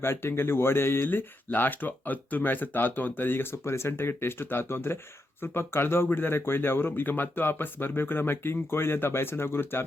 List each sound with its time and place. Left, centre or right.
0.0 s speech: left